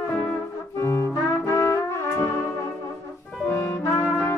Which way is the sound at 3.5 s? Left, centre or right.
Left.